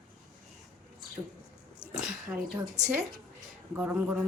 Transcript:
তো আর এটা হচ্ছে গরম গরম।